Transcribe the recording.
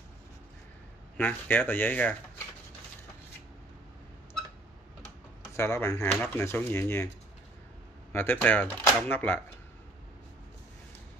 Nè, kéo tờ giấy ra. Sau đó bạn hạ nắp này xuống nhẹ nhàng. Và tiếp theo đóng nắp lại.